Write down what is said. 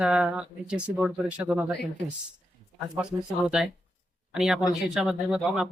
HSC board परीक्षा 2025 आजपासून सुरू होत आहे आणि या परीक्षेच्या माध्यमातून.